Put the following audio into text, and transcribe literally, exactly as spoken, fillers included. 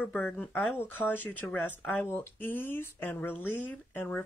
Burden, I will cause you to rest. I will ease and relieve and